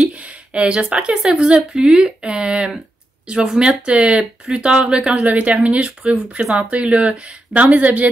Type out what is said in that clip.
J'espère que ça vous a plu. Je vais vous mettre plus tard, là, quand je l'aurai terminé, je pourrai vous le présenter là, dans mes objets.